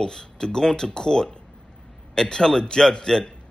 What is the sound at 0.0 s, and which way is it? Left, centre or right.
A man's voice, left.